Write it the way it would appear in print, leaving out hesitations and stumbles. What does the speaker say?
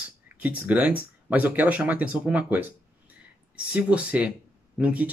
Kits grandes, mas eu quero chamar a atenção para uma coisa. Se você, num kit